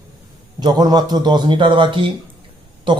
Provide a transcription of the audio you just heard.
যখন মাত্র 10 মিটার বাকি, তখন।